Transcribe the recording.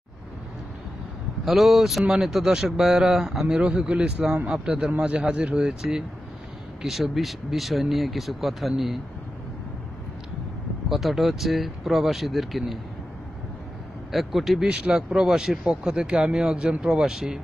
Hello সম্মানিত দর্শক ভাইয়েরা, আমি রফিকুল ইসলাম আপনাদের মাঝে হাজির হয়েছি কিছু বিষয় নিয়ে, কিছু কথা নিয়ে। কথাটা হচ্ছে প্রবাসীদেরকে নিয়ে। 1,20,00,000 প্রবাসীর পক্ষ থেকে আমিও একজন প্রবাসী।